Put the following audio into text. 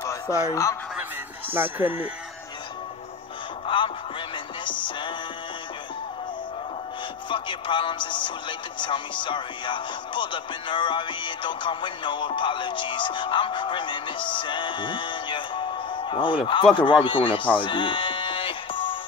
Sorry. Not cutting it. I'm reminiscing, yeah. Fuck your problems, it's too late to tell me sorry. I pulled up in a Rari, it don't come with no apologies. I'm reminiscing, yeah. Why would a fucking Rari come with an apology?